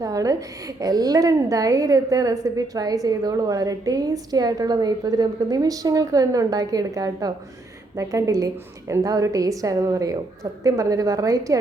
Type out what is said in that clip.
ആണ്. എല്ലാവരും ധൈര്യത്തെ recipe try ചെയ്തോളൂ. വളരെ ടേസ്റ്റി ആയിട്ടുള്ള നെയ്പത്തിരി നമുക്ക് നിമിഷങ്ങൾക്ക് തന്നെ ഉണ്ടാക്കിയെടുക്കാം കേട്ടോ. ഇതൊക്കെ കണ്ടില്ലേ, എന്താ ഒരു ടേസ്റ്റ് ആയിരുന്നു അറിയോ? സത്യം പറഞ്ഞൊരു വെറൈറ്റി.